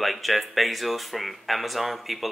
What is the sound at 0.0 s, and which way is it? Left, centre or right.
Speech, centre.